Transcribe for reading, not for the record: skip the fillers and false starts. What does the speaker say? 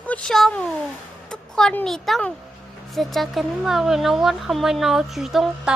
ผู้ชม ทุกคนนี่ต้องเสียใจกันมากเลยนะว่าทำไมนาคีต้องต